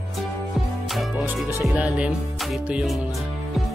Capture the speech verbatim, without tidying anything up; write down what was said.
Tapos dito sa ilalim, dito yung mga